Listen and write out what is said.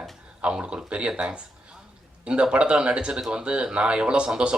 அவங்களுக்கு ஒரு பெரிய thanks. இந்த படத்தில் நடித்ததுக்கு வந்து நான் எவ்வளோ சந்தோஷம்.